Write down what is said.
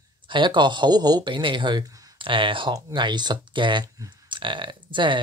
係一個好好俾你去學藝術嘅，即係。